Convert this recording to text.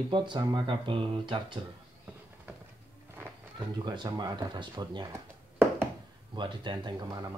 Tripod sama kabel charger, dan juga sama ada dashboardnya buat ditenteng kemana-mana.